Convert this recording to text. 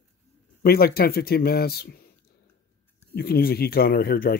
Wait like 10-15 minutes. You can use a heat gun or a hair dryer.